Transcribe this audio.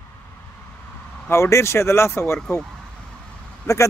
او ډېر شی د لاسه ورکوو. ځکه.